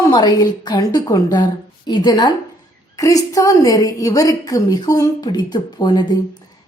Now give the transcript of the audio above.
மறையில் கண்டு கொண்டார். இதனால் கிறிஸ்தவ நெறி இவருக்கு மிகவும் பிடித்து போனது.